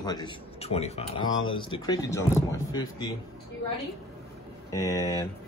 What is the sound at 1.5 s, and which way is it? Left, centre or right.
Speech, centre.